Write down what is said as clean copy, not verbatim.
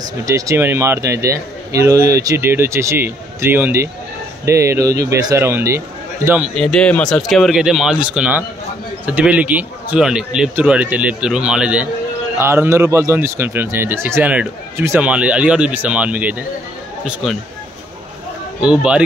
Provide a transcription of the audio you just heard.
Test అని మారుతాం. అయితే ఈరోజు వచ్చి డేట్ వచ్చేసి 3 ఉంది. అంటే ఈరోజు బేస్తారా ఉంది. చూద్దాం. అయితే మా సబ్స్క్రైబర్కి అయితే మాల్ తీసుకున్నా సత్తిపల్లికి. చూడండి లేపుతురు, అడిగితే లేపుతురు. మాల్ అయితే 600 రూపాయలతో తీసుకుని ఫ్రెండ్స్. నేనైతే 600 చూపిస్తాను మాల్, అది కూడా చూపిస్తాను మాల్ మీకు అయితే చూసుకోండి. ఓ భారీ.